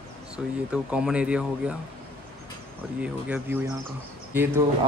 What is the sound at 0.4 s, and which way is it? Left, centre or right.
Speech, centre.